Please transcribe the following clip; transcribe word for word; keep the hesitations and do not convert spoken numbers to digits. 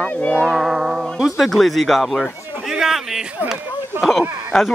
Who's the glizzy gobbler? You got me. Oh, as